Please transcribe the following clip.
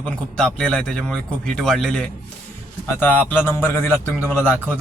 पण खूप तापलेला आहे, त्याच्यामुळे खूप हीट वाढलेली आहे. आता आपला नंबर कधी लागतो मी तुम्हाला दाखवतो.